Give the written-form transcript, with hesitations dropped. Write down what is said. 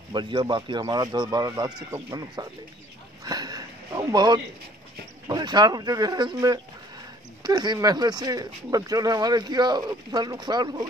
बच गया, बाकी हमारा 10-12 लाख से कम का नुकसान नहीं। हम बहुत परेशान हो चुके हैं इसमें, कैसी मेहनत से बच्चों ने हमारे किया, उतना नुकसान हो।